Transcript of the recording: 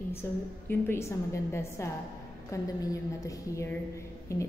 So, yun po yung isang maganda sa condominium na to here in.